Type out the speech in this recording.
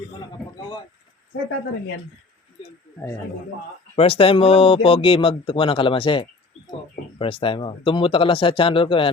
Saan tatanim yan? Ayan. First time mo, Pogi, magtikman ng kalamansi. First time mo. Tumuta ka lang sa channel ko. Yan.